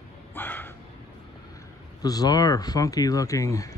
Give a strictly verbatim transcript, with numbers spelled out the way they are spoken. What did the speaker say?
Bizarre, funky looking.